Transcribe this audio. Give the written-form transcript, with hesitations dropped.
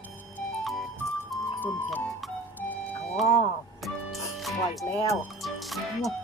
ส้มแท้ อ๋อ พออีกแล้ว